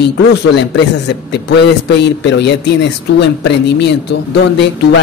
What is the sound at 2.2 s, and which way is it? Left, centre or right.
Speech, left.